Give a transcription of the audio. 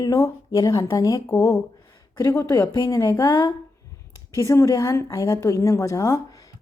1로 얘를 간단히 했고, 그리고 또 옆에 있는 애가 비스무리한 아이가 또 있는 거죠.